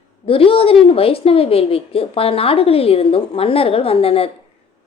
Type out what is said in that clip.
துரியோதனின் வைஷ்ணவ வேள்விக்கு பல நாடுகளில் இருந்தும் மன்னர்கள் வந்தனர்.